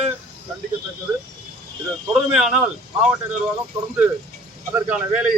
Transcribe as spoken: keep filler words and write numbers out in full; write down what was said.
கண்டிக்கத்தக்கது. இது தொடர்மையானால் மாவட்ட நிர்வாகம் தொடர்ந்து அதற்கான வேலையை.